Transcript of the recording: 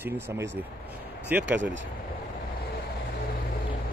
Сильный самоизлив. Все отказались?